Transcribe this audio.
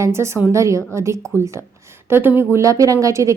त्यांचं सौंदर्य अधिक खुलतं. तर तुम्ही गुलाबी रंगाची.